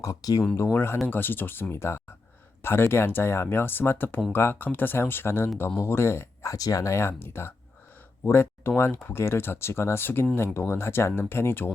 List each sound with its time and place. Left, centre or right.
0.0 s speech: left
0.5 s speech: left